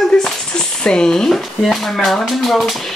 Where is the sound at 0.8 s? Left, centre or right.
Centre.